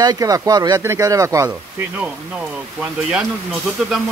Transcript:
Hay que evacuarlo, ya tiene que haber evacuado. Sí, no, cuando ya nosotros damos